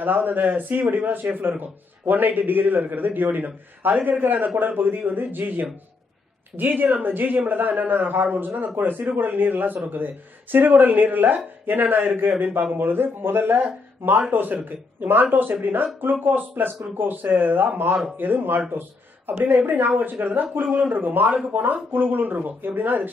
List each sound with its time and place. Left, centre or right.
0.0 s a man's voice: right
14.3 s speech: right